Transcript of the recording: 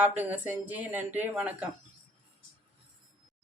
சாப்பிடுங்க செஞ்சு. நன்றி, வணக்கம்.